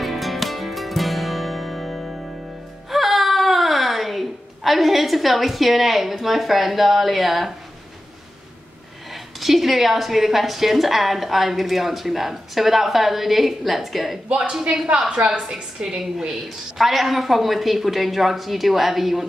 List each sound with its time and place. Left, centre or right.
0.0 s music: centre
2.9 s whimper: centre
9.1 s a woman's voice: centre
15.2 s a woman's voice: right
16.3 s a woman's voice: centre